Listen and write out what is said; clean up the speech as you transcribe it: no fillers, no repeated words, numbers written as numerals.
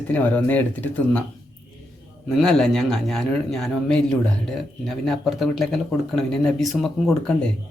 ഓരോന്നേ എടുത്തിട്ട് തിന്നാം. നിങ്ങല്ല, ഞാനും അമ്മ ഇല്ലൂടാ ഇവിടെ. പിന്നെ അപ്പുറത്തെ വീട്ടിലേക്കെല്ലാം കൊടുക്കണം. പിന്നെ നബീസുമ്മക്കും കൊടുക്കണ്ടേ.